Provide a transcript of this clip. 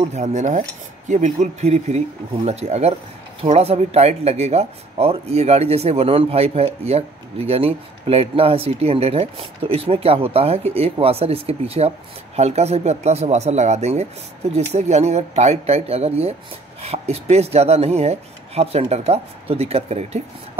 ध्यान देना है कि ये बिल्कुल फ्री फ्री घूमना चाहिए। अगर थोड़ा सा भी टाइट लगेगा और ये गाड़ी जैसे 115 है या यानी प्लेटिना है, CT 100 है, तो इसमें क्या होता है कि एक वाशर इसके पीछे आप हल्का सा भी पतला सा वाशर लगा देंगे तो जिससे कि यानी अगर टाइट टाइट अगर ये स्पेस ज़्यादा नहीं है हब सेंटर का तो दिक्कत करेगा, ठीक।